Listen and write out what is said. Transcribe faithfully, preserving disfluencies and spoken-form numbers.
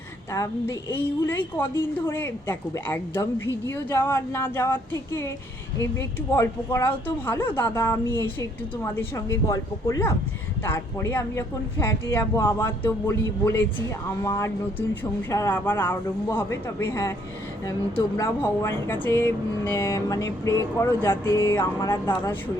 তা এইগুলোই কদিন ধরে দেখো, একদম ভিডিও যাওয়ার না যাওয়ার থেকে একটু গল্প করাও তো ভালো। দাদা আমি এসে একটু তোমাদের সঙ্গে গল্প করলাম, তারপরে আমি যখন ফ্ল্যাটে যাবো আবার তো বলি বলেছি আমার নতুন সংসার আবার আরম্ভ হবে। তবে হ্যাঁ, তোমরাও ভগবানের কাছে মানে প্রে করো যাতে আমার আর দাদার শরীর।